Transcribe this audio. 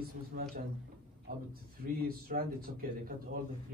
Mismatch and up to three strand, it's okay. They cut all the three.